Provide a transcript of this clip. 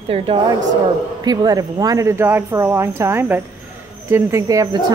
their dogs, or people that have wanted a dog for a long time but didn't think they have the